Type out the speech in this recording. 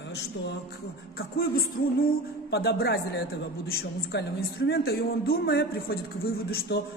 Что какую бы струну подобрать для этого будущего музыкального инструмента, и он, думая, приходит к выводу, что